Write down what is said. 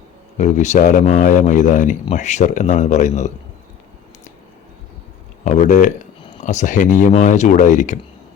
ഒരു വിശാലമായ മൈതാനി, മഹ്ശർ എന്നാണ് പറയുന്നത്. അവിടെ അസഹനീയമായ ചൂടായിരിക്കും.